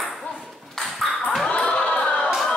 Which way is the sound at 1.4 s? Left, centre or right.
Left.